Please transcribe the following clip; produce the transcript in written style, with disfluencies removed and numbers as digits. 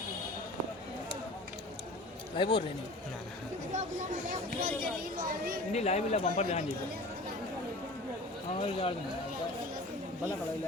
Live রে নি? না, না। এমনি লাইভ হইলে বাম্পার দেখা যাইব। আমার যাওয়ার জন্য। ভালা ভালা।